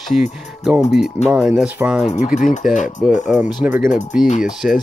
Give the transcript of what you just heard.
She gonna be mine, that's fine. You could think that, but it's never gonna be. It says.